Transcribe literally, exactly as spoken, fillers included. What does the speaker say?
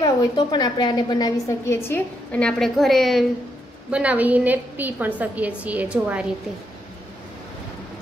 હોય તો પણ આપણે આને બનાવી શકીએ છીએ અને આપણે ઘરે બનાવીને પી પણ શકીએ છીએ. જો આ રીતે.